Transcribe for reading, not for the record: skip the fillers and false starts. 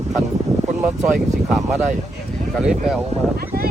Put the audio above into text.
คันคนมาซอยก็สิข้ามมาได้ ก็เลยไปเอามา